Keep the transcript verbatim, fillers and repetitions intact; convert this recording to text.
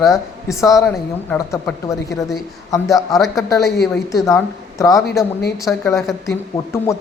விசாரணையும் நடத்தப்பட்டு வருகிறது. அந்த அறக்கட்டளையை வைத்து தான் திராவிட முன்னேற்றக் கழகத்தின் ஒட்டுமொத்த.